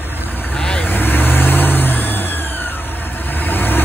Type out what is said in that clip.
ไป